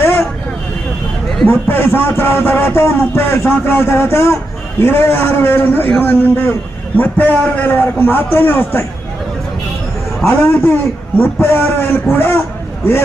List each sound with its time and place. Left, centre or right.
0.0 s vehicle: left
1.5 s speech: left
6.9 s a man's voice: left
10.2 s speech: left